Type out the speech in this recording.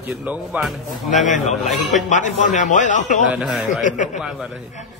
ជាតិម្ដងបាន ហ្នឹងហើយតម្លៃពេញបាត់1500ឡូវ ហ្នឹងហើយវាយម្ដងបានបាត់ហើយ។